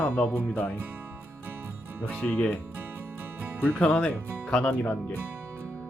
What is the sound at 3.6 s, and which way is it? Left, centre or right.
Speech, centre.